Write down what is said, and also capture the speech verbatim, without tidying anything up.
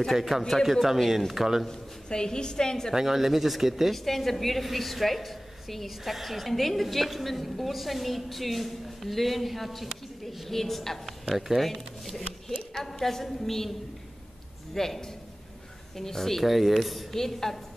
Okay, come, tuck your tummy in, Colin. So he stands up. Hang on, let me just get there. He stands up beautifully straight. See, he's tucked his. And then the gentlemen also need to learn how to keep their heads up. Okay. And head up doesn't mean that. Can you see? Okay, yes. Head up.